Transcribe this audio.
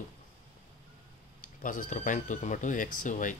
Passes through point 2, 2 x, y.